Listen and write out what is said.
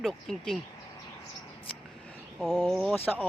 ดกจริงๆ โอ้สะอ